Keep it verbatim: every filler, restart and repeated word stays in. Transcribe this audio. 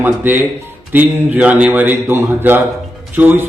मध्ये तीन जानेवारी दोन हजार चोवीस.